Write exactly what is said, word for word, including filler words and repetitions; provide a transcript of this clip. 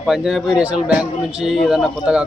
Punjab national bank నుంచి ఏదన్నా కొత్తగా.